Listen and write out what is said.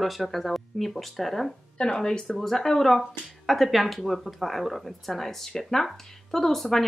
Się okazało, nie po 4. Ten oleisty był za euro, a te pianki były po 2 euro, więc cena jest świetna. To do usuwania